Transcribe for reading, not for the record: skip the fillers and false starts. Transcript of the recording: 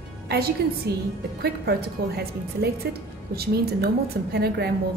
As you can see, the quick protocol has been selected, which means a normal tympanogram will